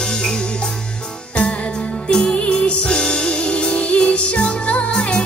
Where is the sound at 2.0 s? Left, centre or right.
Centre.